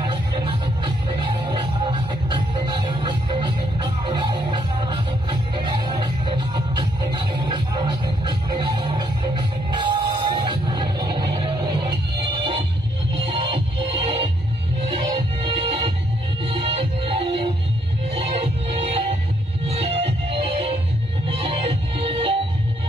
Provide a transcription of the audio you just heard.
(no speech)